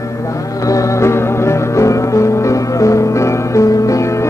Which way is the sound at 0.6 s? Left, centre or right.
Left.